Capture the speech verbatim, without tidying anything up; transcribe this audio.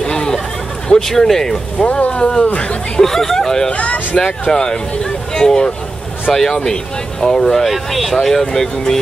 Mm. What's your name? Saya. Snack time for Sayami. All right. Saya Megumi.